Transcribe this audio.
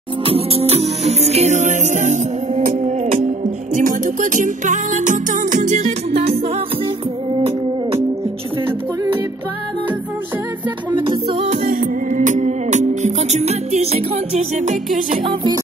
Dis-moi de quoi tu me parles, à t'entendre, on dirait qu'on t'a forcé. Tu fais le premier pas dans le fond, je sais pour me te sauver. Quand tu m'as dit j'ai grandi, j'ai vécu, j'ai envie.